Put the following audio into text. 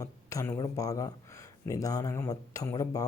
మొత్తాన్ని కూడా బాగా నిదానంగా మొత్తం కూడా బాగా.